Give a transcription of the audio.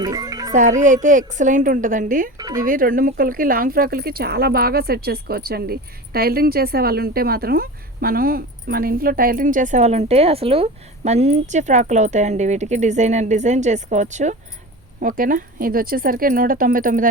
శారీ అయితే ఎక్సలెంట్ ఉంటుందండి. ఇవి రెండు ముక్కలకి లాంగ్ ఫ్రాకులకి చాలా బాగా సెట్ చేసుకోవచ్చండి. టైలరింగ్ చేసే వాళ్ళు ఉంటే మాత్రం, మనం మన ఇంట్లో టైలరింగ్ చేసే వాళ్ళు ఉంటే అసలు మంచి ఫ్రాకులు అవుతాయండి. వీటికి design and design చేసుకోవచ్చు. ఓకేనా? ఇది వచ్చేసరికి 199.